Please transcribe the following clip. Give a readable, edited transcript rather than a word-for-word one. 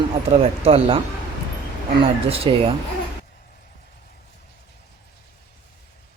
അത്ര വ്യക്തമല്ല, ഒന്ന് അഡ്ജസ്റ്റ് ചെയ്യുക.